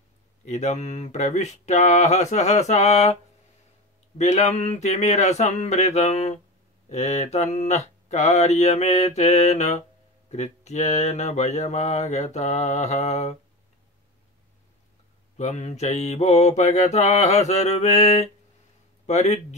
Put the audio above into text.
इदं प्रविष्टाः सहसा बिलं तिमिरसंवृतम् एतन्नः कार्यमेतेन कृत्येन वयमागताः। त्वं चैवोपगताः सर्वे।